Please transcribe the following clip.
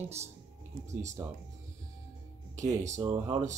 Can you please stop? Okay, so how to